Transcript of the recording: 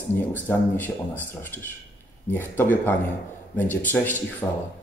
Nieustannie się o nas troszczysz. Niech Tobie, Panie, będzie cześć i chwała.